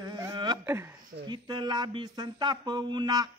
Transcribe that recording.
कितला बी संताप उना.